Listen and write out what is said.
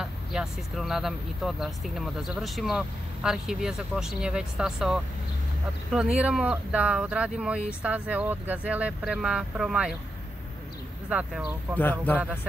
Ja se iskreno nadam i to da stignemo da završimo. Arhiv je za košenje već stasao. Planiramo da odradimo i staze od Gazele prema 1. maju. Znate o kom delu grada se